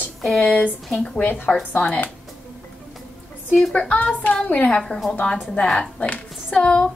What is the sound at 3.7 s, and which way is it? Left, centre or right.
Child singing, left.